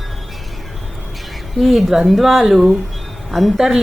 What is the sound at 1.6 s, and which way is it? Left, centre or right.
A woman's voice, centre.